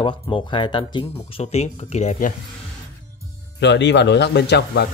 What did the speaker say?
1289, một số tiếng cực kỳ đẹp nha. Rồi đi vào nội thất bên trong và.